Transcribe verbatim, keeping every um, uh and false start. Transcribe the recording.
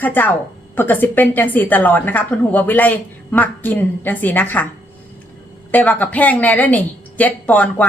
ข้าเจ้าเพิ่นก็สิเป็นจังสีตลอดนะคะเพิ่นฮู้ว่าวิไลมักกินจังสีนะคะ แต่ว่ากับแพงแน่เด้อนี่เจ็ดปอนด์กว่า